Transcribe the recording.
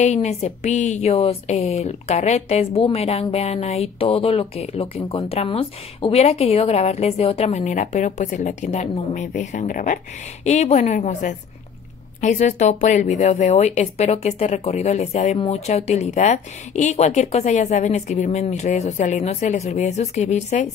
Peines, cepillos, carretes, boomerang, vean ahí todo lo que encontramos. Hubiera querido grabarles de otra manera, pero pues en la tienda no me dejan grabar. Y bueno, hermosas, eso es todo por el video de hoy. Espero que este recorrido les sea de mucha utilidad. Y cualquier cosa ya saben, escribirme en mis redes sociales. No se les olvide suscribirse.